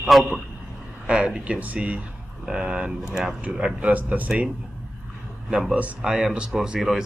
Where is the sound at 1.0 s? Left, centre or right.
Centre.